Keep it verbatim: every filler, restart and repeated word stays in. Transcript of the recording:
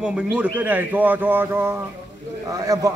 Mà mình mua được cái này cho cho cho à, em vợ.